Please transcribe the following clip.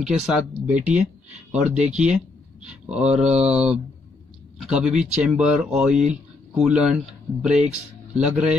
उनके साथ बैठिए और देखिए, और कभी भी chamber, oil, coolant, breaks लग रहे।